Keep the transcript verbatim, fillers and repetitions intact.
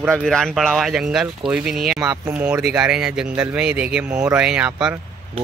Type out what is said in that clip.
पूरा वीरान पड़ा हुआ है जंगल, कोई भी नहीं है। हम आपको मोर दिखा रहे हैं यहाँ जंगल में। ये देखिए मोर है यहाँ पर।